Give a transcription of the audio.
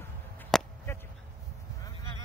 Catch it.